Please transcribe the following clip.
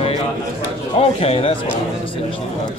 Okay, that's what I wanted to see actually.